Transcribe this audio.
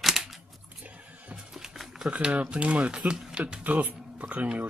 Как я понимаю, тут этот трос, по крайней мере,